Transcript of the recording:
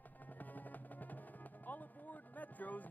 All aboard Metro's